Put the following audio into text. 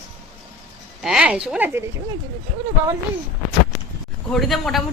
হ্যাঁ, শোনা ছেলে, শোনা ছেলে, ওরে বাবা রে। ঘড়িতে মোটামুটি।